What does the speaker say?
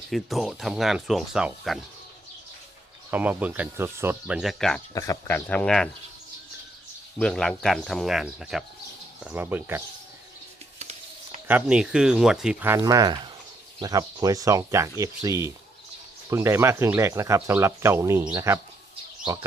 คือโต๊ะทำงานช่วงเช้ากัน เข้ามาเบิ่งกันสดๆบรรยากาศนะครับ การทำงาน เบื้องหลังการทำงานนะครับ มาเบิ่งกัน ครับนี่คืองวดที่ผ่านมานะครับหวยซองจาก FC เพิ่งได้มาครึ่งแรกนะครับสำหรับเจ้าหนี้นะครับ ขอ